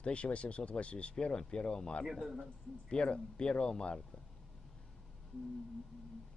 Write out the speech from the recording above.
В 1881 1 марта. 1 марта.